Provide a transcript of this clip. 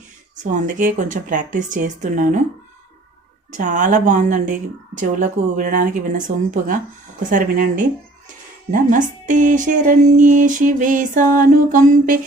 So అందుకే కొంచెం practice చేస్తున్నాను. చాలా బాగుందండి, చెవులకు వినడానికి వినసొంపుగా. ఒకసారి వినండి. నమస్తే శరణ్యే శివే సానుకంపే.